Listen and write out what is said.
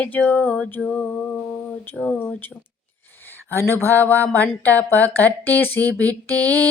ಜೋ ಜೋ ಜೋ ಜೋ. ಅನುಭವ ಮಂಟಪ ಕಟ್ಟಿಸಿ ಬಿಟ್ಟಿ.